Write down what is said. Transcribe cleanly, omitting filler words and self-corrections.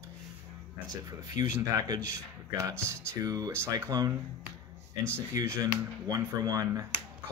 That's it for the fusion package. We've got 2 Cyclone, Instant Fusion, 1 for 1,